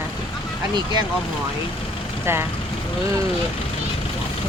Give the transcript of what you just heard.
อันนี้แกงอ่อมหอย จ้ะเออ